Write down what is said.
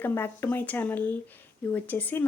Welcome back to my channel. ఇవి వచ్చేసి